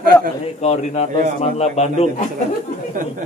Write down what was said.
Ini koordinator Smanlab Bandung.